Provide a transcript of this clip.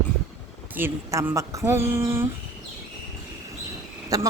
กินตำบักหุ่ง ตำบัก